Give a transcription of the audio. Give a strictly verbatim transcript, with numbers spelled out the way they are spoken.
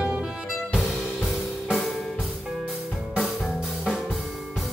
(no speech)